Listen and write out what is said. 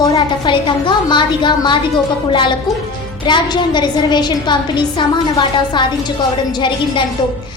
పోరాట ఫలితంగా మాదిగ, మాదిగ ఉపకులాలకు రాజ్యాంగ రిజర్వేషన్ పంపిణీ సమాన వాటా సాధించుకోవడం జరిగిందంటూ.